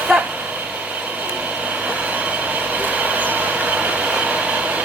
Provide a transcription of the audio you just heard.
Stop.